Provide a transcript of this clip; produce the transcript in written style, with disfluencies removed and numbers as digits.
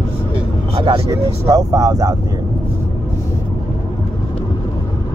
I gotta get these profiles out there.